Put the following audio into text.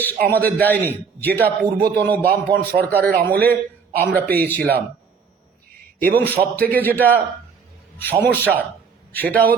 আমাদের দেয়নি, যেটা পূর্বতন বামফ্রন্ট সরকারের আমলে আমরা পেয়েছিলাম। এবং সবথেকে যেটা সমস্যার সেটা।